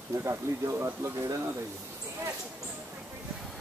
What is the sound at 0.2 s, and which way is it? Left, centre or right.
Speech, right.